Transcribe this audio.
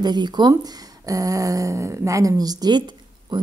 بكم معنا من جديد.